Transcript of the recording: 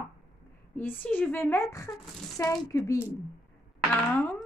Ici, je vais mettre 5 billes. 1,